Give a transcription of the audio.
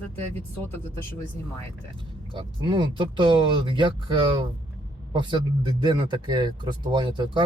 Відсоток за те, що ви знімаєте. Так, ну, тобто, як повсякденне таке користування тою.